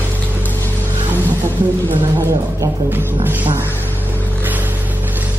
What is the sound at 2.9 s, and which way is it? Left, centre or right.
Music, right.